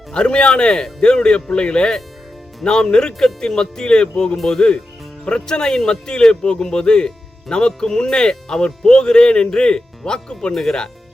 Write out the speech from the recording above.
அருமையான தேவனுடைய பிள்ளைகளே, நாம் நெருக்கத்தின் மத்தியிலே போகும்போது, பிரச்சனையின் மத்தியிலே போகும்போது, நமக்கு முன்னே அவர் போகிறேன் என்று வாக்கு பண்ணுகிறார்.